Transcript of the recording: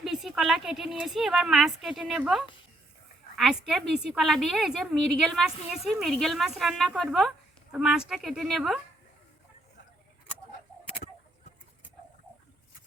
বিচি কলা কেটে নিয়েছি, এবার মাছ কেটে নেব। আজকে বিচি কলা দিয়ে এই যে মৃগেল মাছ নিয়েছি, মৃগেল মাছ রান্না করব। তো মাছটা কেটে নেব।